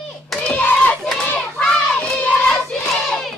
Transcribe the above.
いやらしい、はい、いやらしい。